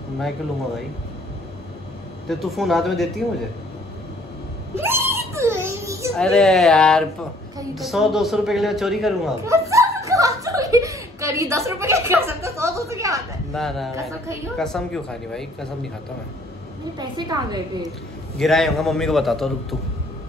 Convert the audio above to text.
मैं क्यों लूंगा भाई? तो तू फोन हाथ में देती है मुझे? अरे यार 100-200 रुपए के लिए चोरी करूंगा? करी 10 रुपए के कर सकते, 100-200 क्या आता है? ना ना, कसम खाइयो। कसम क्यों खानी भाई, कसम नहीं खाता मैं। मेरे पैसे कहाँ गए फिर? गिराए होंगे, मम्मी को बताता हूँ, रुक तू।